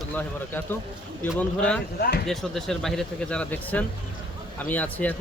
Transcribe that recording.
আল্লাহ বরকাত। প্রিয় বন্ধুরা, দেশ ও দেশের বাইরে থেকে যারা দেখছেন, আমি আছি এখন।